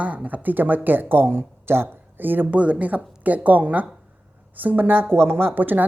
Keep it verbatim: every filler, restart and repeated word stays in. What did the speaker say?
ากนะครับที่จะมาแกะกล่องจากไอ้ระเบิดนี่ครับแกะกล่องนะ ซึ่งมันน่ากลัวมากๆเพราะฉะนั้น